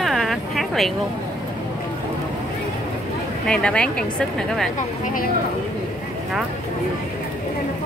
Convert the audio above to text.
Khác liền luôn. Này là bán trang sức nè các bạn. Đó.